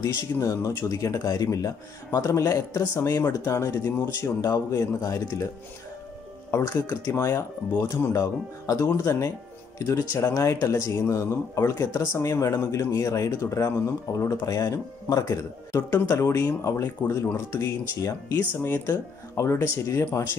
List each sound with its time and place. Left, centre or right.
0.4 s speech: left
6.6 s speech: left
18.5 s speech: left
18.9 s speech: left